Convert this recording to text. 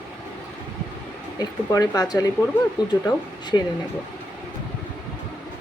একটু পরে পাঁচালি পরবো আর পুজোটাও সেরে নেব।